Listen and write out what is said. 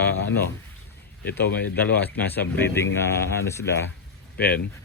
Ano, ito may dalawa nasa breeding na ano sila, pen.